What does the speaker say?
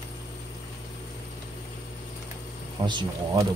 我想我都。